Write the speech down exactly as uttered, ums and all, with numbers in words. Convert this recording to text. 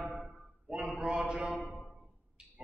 One broad jump.